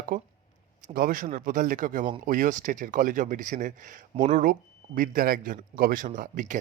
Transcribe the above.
গবেষণার প্রধান লেখক এবং ওহিও স্টেটের কলেজ অব মেডিসিনের মনোরোগ বিদ্যার একজন গবেষণা বিজ্ঞানী।